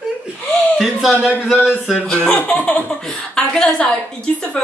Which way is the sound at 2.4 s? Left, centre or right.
Left.